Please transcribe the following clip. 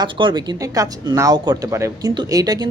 কাজ করবে, কিন্তু কাজ নাও করতে পারে। কিন্তু এইটা কিন্তু।